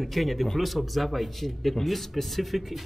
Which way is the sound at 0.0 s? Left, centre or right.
Centre.